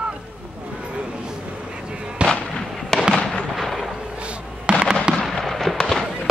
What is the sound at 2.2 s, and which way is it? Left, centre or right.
Fireworks, right.